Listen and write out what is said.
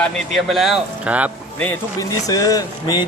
นี่เตรียมไปแล้ว ครับ นี่ทุกบิลที่ซื้อมี